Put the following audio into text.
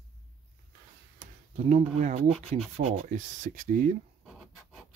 The number we are looking for is 16.